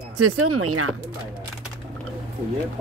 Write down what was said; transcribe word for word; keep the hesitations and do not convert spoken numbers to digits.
紫苏梅啦。